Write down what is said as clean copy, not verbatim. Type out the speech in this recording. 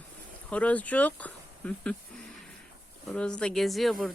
Horozcuk. Horoz da geziyor burada.